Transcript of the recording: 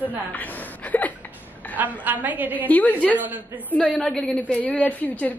Nap. Am I getting any pay for all of this? No, you're not getting any pay. You will get future.